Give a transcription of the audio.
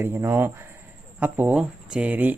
தெரியணும். அப்போது சரி.